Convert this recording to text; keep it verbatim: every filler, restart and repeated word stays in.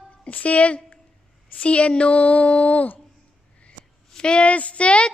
Say, C N O. First.